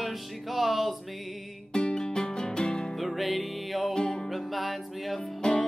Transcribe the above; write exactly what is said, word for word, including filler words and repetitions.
She calls me. The radio reminds me of home.